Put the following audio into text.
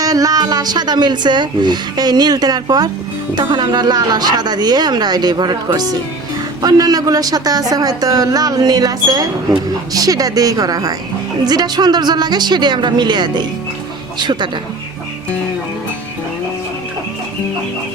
লাল আর সাদা মিলছে, এই নীল তেনার পর তখন আমরা লাল আর সাদা দিয়ে আমরা এটি ভরাট করছি। অন্যান্যগুলোর সাথে আছে হয়তো লাল নীল আছে, সেটা দিয়েই করা হয়। যেটা সৌন্দর্য লাগে সেটাই আমরা মিলিয়ে দেই সুতাটা।